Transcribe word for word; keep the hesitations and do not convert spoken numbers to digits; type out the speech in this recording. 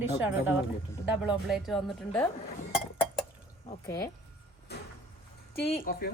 ഡിഷാണ് കേട്ടോ. Double omelette വന്നിട്ടുണ്ട്. Okay, tea.